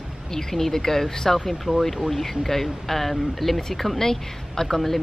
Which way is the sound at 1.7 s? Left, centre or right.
Right.